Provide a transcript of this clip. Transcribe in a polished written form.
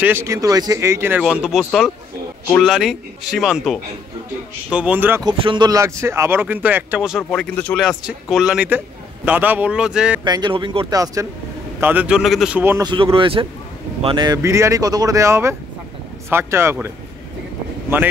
শেষ কিন্তু রয়েছে এই ট্রেনের গন্তব্যস্থল কল্যাণী সীমান্ত। তো বন্ধুরা খুব সুন্দর লাগছে, আবারও কিন্তু একটা বছর পরে কিন্তু চলে আসছে কল্যাণীতে। দাদা বলল যে প্যান্ডেল হোপিং করতে আসছেন, তাদের জন্য কিন্তু সুবর্ণ সুযোগ রয়েছে। মানে বিরিয়ানি কত করে দেওয়া হবে? 60 টাকা করে। মানে।